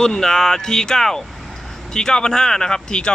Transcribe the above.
รุ่นT9 T 9500นะครับ T